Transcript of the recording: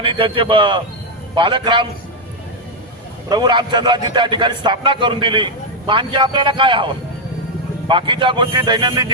त्यांचे बालक राम प्रभू रामचंद्राची त्या ठिकाणी स्थापना करून दिली. मग आणखी आपल्याला काय हवं? बाकीच्या गोष्टी दैनंदिन.